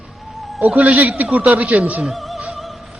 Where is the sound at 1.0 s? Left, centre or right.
Right.